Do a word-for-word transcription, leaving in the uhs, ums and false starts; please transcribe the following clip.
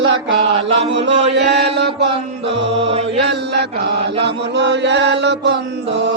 కాలములు ఏలుకొందు, ఎల్ల కాలములు ఏలుకొందు.